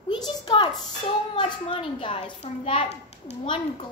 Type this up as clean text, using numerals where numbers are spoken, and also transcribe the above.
We just got so much money, guys, from that one.